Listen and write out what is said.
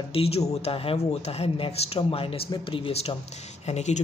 D जो होता है वो होता है next term minus में प्रीवियस टर्म, यानी कि जो।